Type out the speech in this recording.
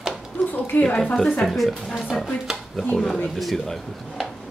Looks okay. I faster separate. I separate him The whole I just see the eye first.